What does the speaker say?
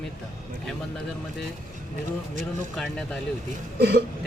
निमित्त अहमदनगरमध्ये मिरवणूक काढण्यात आली होती.